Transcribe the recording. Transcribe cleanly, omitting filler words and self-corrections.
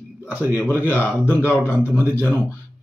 అసలు ఎవరికి అర్థం కావట్లేదు, అంతమంది జనం.